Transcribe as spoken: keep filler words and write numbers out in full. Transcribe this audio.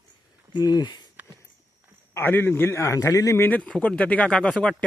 अं, आलेली गेली झालेली मेहनत फुकट जाते का का कसं वाटते?